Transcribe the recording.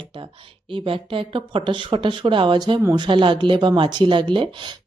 এই ব্যাটটা একটা ফটাস ফটাস করে আওয়াজ হয় মশা লাগলে বা মাছি লাগলে।